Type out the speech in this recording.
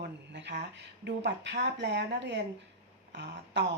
นะคะ ดูบัตรภาพแล้วนักเรียน ตอ